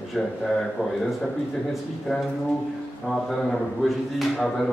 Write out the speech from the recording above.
Takže to je jako jeden z takových technických trendů, no a ten, nebo důležitých, a ten.